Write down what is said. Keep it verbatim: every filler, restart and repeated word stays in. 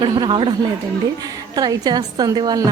రావడం లేదండి, ట్రై చేస్తుంది వాళ్ళ.